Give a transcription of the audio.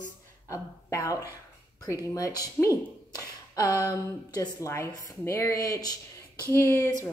About pretty much me. Just life, marriage, kids,